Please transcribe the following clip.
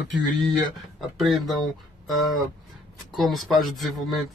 Teoria, aprendam como se faz o desenvolvimento.